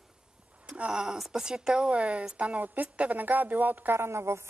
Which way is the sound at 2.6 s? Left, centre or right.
Right.